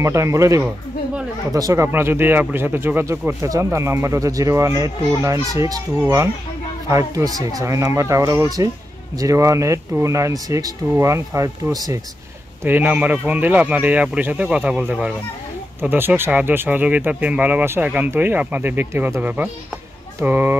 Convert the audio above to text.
নাম্বারটা আমি বলে দিব। তো দর্শক, আপনারা যদি আপনার সাথে যোগাযোগ করতে চান, তার নাম্বারটা হচ্ছে 01829621526। আমি নাম্বারটা আবারও বলছি, 01829621526। তো এই নাম্বারে ফোন দিলে আপনার এই আপুর সাথে কথা বলতে পারবেন। তো দর্শক, সাহায্য সহযোগিতা, প্রেম ভালোবাসা একান্তই আপনাদের ব্যক্তিগত ব্যাপার। তো।